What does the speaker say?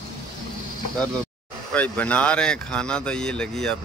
कर दो भाई, बना रहे हैं खाना तो ये लगी।